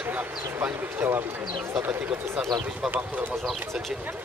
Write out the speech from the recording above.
Czy pani by chciała za takiego cesarza wyjść w awanturę, można robić codziennie?